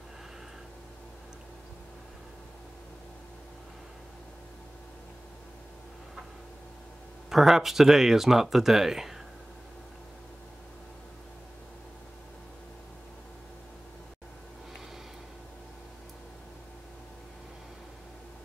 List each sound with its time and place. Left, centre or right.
7.2 s speech: centre